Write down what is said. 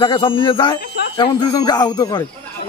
তাকে সব নিয়ে যায় এবং দুইজনকে আহত করে।